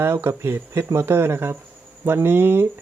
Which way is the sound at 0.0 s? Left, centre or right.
Right.